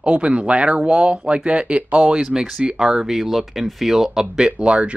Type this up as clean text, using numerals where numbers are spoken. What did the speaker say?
open ladder wall like that, it always makes the RV look and feel a bit larger.